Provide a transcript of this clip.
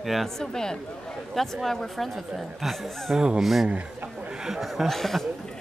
Yeah. It's so bad. That's why we're friends with them. Oh man.